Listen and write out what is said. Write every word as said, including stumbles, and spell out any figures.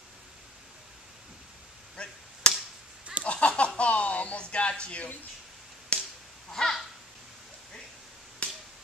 Ready. Oh, almost got you. Aha. Ready?